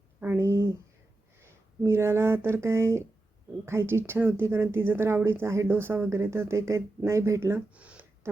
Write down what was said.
आणि मीराला तर काही खायची इच्छा नव्हती, कारण तिचं तर आवडीचं आहे डोसा वगैरे, तर ते काही नाही भेटलं.